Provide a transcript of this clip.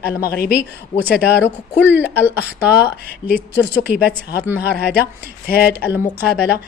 المغربي وتدارك كل الأخطاء اللي ارتكبت هذا النهار هذا في هذه المقابلة.